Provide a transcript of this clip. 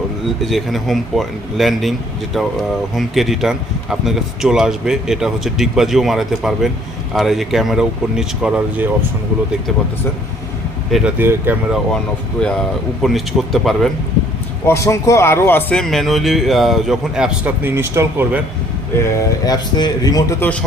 যে এখানে home landing, যেটা হোমকে রিটার্ন আপনার কাছে চলে আসবে। এটা হচ্ছে ডিগবাজিও মারাতে পারবেন। আর এই যে ক্যামেরা উপর নিচ করার যে অপশনগুলো দেখতে পাচ্ছেন, এটা দিয়ে camera on of উপর নিচ করতে পারবেন। অসংখ্য আরও আছে। ম্যানুয়ালি যখন অ্যাপসটা আপনি ইনস্টল করবেন, অ্যাপসে রিমোটে তো সব।